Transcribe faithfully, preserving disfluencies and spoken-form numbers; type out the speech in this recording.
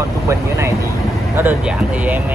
Trung bình như thế này thì nó đơn giản thì em.